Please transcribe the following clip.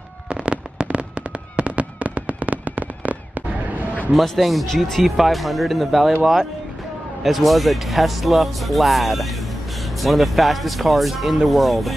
Mustang GT500 in the valet lot, as well as a Tesla Plaid, one of the fastest cars in the world.